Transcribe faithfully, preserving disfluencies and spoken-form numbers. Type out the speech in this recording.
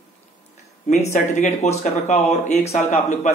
Mean certificate course कर रखा हो और एक साल का आप लोग के पास।